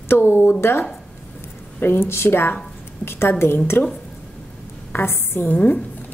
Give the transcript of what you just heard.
Toda, pra gente tirar o que tá dentro. Assim.